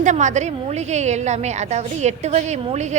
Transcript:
இந்த மாதிரி மூலிகை எல்லாமே, அதாவது 8 வகை மூலிகை.